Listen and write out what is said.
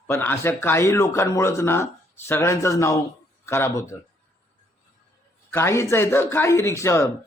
पण अशा काही लोकांमुळंच ना सगळ्यांचंच नाव खराब होतं. काहीच आहे तर काही रिक्षा.